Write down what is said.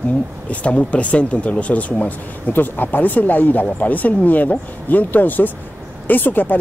está muy presente entre los seres humanos. Entonces aparece la ira o aparece el miedo y entonces eso que aparece